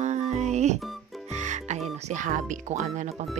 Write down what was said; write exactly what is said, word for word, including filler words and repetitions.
Ayan o, si Habi, kung ano na pang.